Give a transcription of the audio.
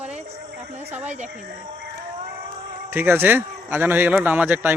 পরে আপনারা সবাই দেখিয়ে দেবে। ঠিক আছে, আজান হয়ে গেল, নামাজের টাইম।